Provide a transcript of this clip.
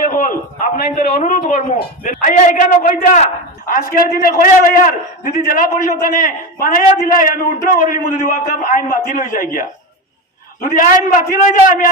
হল আপনার অনুরোধ করবো, আইয়া এখানে কইতা আজকের দিনে কইয়া যাইয়ার যদি জেলা পরিষদ বানাইয়া দিলাই আমি উইথড্র করে নিমু, যদি ওয়াকফ আইন বাতিল হয়ে যায় গিয়া, যদি আইন বাতিল হয়ে যায় আমি।